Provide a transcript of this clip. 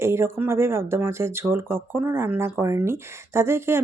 এইরকমভাবে পাবদা মাছের ঝোল কখনো রান্না করেনি, তাদেরকে।